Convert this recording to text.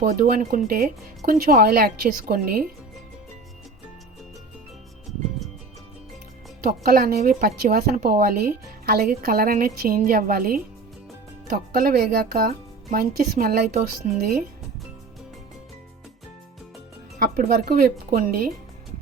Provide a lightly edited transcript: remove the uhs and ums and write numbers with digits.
సరిపోదు అనుకుంటే కొంచెం ఆయిల్ యాడ్ చేసుకోండి. తొక్కలు అనేవి పచ్చివాసన పోవాలి, అలాగే కలర్ అనేది చేంజ్ అవ్వాలి. తొక్కలు వేగాక మంచి స్మెల్ అయితే వస్తుంది. అప్పటి వరకు వేపుకోండి.